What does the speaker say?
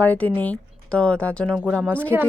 বাড়িতে নেই, তো তার জন্য গুঁড়া মাছ খেতে।